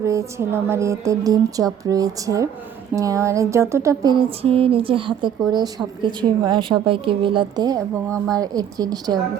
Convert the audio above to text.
রয়েছিল আমার ইয়েতে ডিম চপ রয়েছে। মানে যতটা পেরেছি নিজে হাতে করে সব কিছুই সবাইকে বেলাতে, এবং আমার এই জিনিসটা।